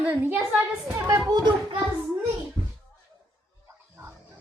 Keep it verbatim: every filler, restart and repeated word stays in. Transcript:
Я зараз тебе буду казнить.